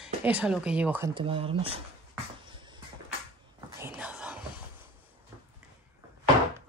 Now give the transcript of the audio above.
Es a lo que llego, gente más hermosa. Y nada.